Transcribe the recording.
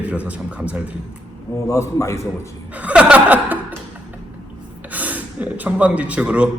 빌어서 참 감사를 드립니다. 나 손 많이 썩었지. 천방지축으로.